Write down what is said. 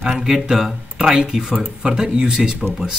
and get the trial key for the usage purpose.